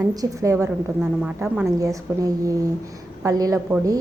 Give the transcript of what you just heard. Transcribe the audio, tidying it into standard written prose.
మంచి ఫ్లేవర్ ఉంటుందన్నమాట మనం చేసుకునే ఈ పల్లీల పొడి.